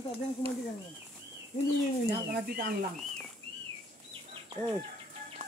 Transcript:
Jangan kumatikan. Ini, ini, ini. Jangan matikan lang.